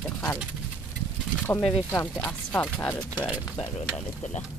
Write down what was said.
Själv. Kommer vi fram till asfalt här då tror jag det börjar rulla lite lätt.